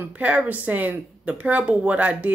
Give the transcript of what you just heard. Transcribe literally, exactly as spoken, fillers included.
Comparison, the parable what I did.